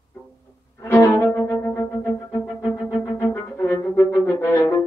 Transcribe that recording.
(no speech)